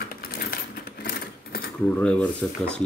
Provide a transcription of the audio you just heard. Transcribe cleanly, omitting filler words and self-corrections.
स्क्रूड्रायव्हरचं कसले.